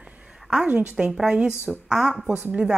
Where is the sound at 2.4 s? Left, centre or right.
Right.